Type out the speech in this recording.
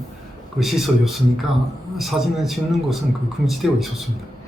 그 시설이었으니까 사진을 찍는 것은 금지되어 있었습니다.